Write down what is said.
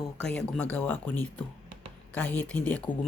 Kaya gumagawa ako nito. Kahit hindi ako